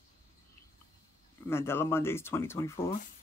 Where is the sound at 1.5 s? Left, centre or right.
Centre.